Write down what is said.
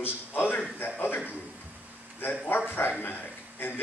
That other group that are pragmatic, and